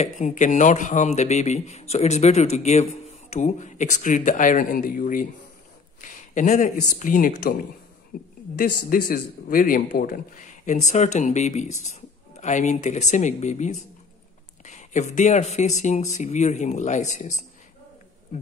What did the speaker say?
Cannot harm the baby, so it's better to give to excrete the iron in the urine. Another is splenectomy. This is very important. In certain babies, I mean thalassemic babies, if they are facing severe hemolysis,